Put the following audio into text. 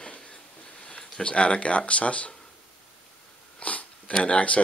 There's attic access and access.